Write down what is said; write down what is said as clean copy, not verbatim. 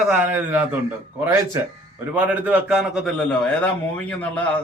സാധനം ഇതിനകത്തുണ്ട്. കുറേശ്ശെ, ഒരുപാട് എടുത്ത് വെക്കാനൊക്കത്തില്ലല്ലോ. ഏതാ മൂവിങ് എന്നുള്ള.